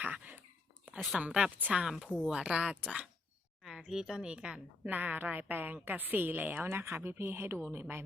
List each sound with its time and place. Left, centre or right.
0.0 s a sound: right
1.2 s a woman's voice: centre
1.5 s a woman's voice: right
1.8 s a woman's voice: centre
3.6 s a woman's voice: centre
4.9 s a woman's voice: right